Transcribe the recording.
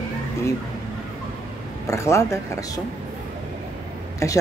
И прохлада, хорошо. А сейчас